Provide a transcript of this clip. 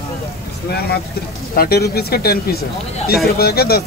इसमें मात्र 30 रुपीज़ के 10 पीस है, 30 रुपये के 10।